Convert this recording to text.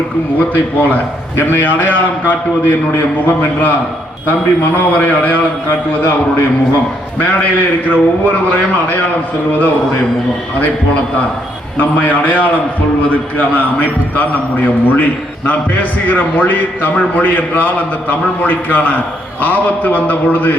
முகத்தை போல என்னை அடையாளம் காட்டுவது என்னுடைய முகம் என்றால், தம்பி மனோகரை அடையாளம் காட்டுவது அவருடைய முகம். மேடையில் இருக்கிற ஒவ்வொருவரையும் அடையாளம் சொல்வது அவருடைய முகம். அதை போலத்தான் நம்மை அடையாளம் சொல்வதற்கான அமைப்பு தான் நம்முடைய மொழி. நான் பேசுகிற மொழி தமிழ் மொழி என்றால் அந்த தமிழ் மொழிக்கான ஆபத்து வந்த பொழுது.